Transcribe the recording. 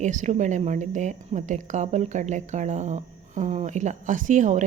ಹೆಸರು ಬೇಳೆ ಮಾಡಿದ್ದೆ, ಮತ್ತು ಕಾಬಲ್ ಕಡಲೆಕಾಳು, ಇಲ್ಲ ಹಸಿ ಅವರೆ.